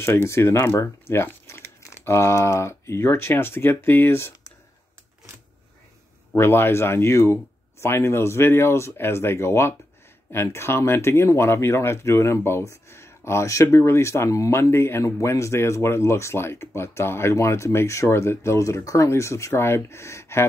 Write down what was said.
So you can see the number. Yeah. Your chance to get these relies on you finding those videos as they go up and commenting in one of them. You don't have to do it in both. Should be released on Monday and Wednesday is what it looks like. But I wanted to make sure that those that are currently subscribed have